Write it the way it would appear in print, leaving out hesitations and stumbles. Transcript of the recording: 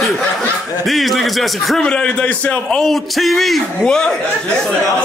These niggas just incriminated themselves on TV, what?